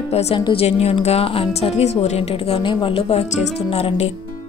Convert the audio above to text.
100% జెన్యున్గా and service ఓరియంటెడ్గానే వాళ్ళు work చేస్తున్నారండి.